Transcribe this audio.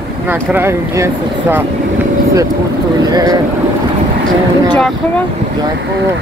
Na kraju mjeseca se putuje u Đakovo. U Đakovo.